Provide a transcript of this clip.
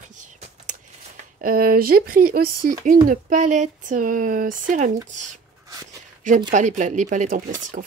J'ai pris aussi une palette céramique. J'aime pas les palettes en plastique en